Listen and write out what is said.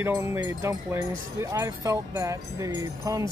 Only dumplings. I felt that the